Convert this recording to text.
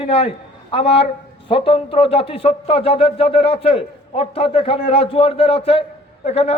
নাই। আমার স্বতন্ত্র জাতিসত্তা যাদের যাদের আছে, অর্থাৎ এখানে রাজুয়ারদের আছে, এখানে।